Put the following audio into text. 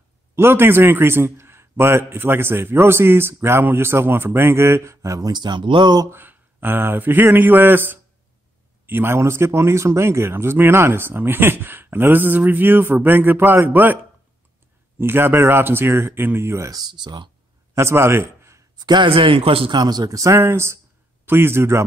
Little things are increasing, but if, like I said, if you're overseas, grab yourself one from Banggood. I have links down below. If you're here in the U.S., you might want to skip on these from Banggood. I'm just being honest. I mean, I know this is a review for Banggood product, but you got better options here in the U.S. So that's about it. If you guys have any questions, comments, or concerns, please do drop